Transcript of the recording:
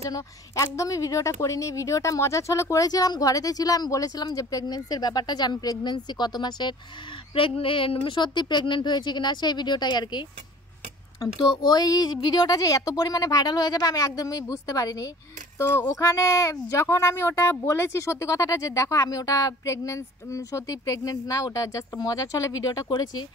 জন্য একদমই ভিডিওটা করিনি। ভিডিওটা মজা ছলে করেছিলাম, ঘরেতে ছিল, আমি বলেছিলাম যে প্রেগনেন্সির ব্যাপারটা, যে আমি প্রেগনেন্সি কত মাসের প্রেগনেন্ট, সত্যি প্রেগনেন্ট হয়েছে কিনা, সেই ভিডিওটাই আর কি। তো ওই ভিডিওটা যে এত পরিমাণে ভাইরাল হয়ে যাবে আমি একদমই বুঝতে পারিনি। তো ওখানে যখন আমি ওটা বলেছি সত্যি কথাটা, যে দেখো আমি ওটা প্রেগনেন্ট, সত্যি প্রেগনেন্ট না, ওটা জাস্ট মজা ছলে ভিডিওটা করেছি।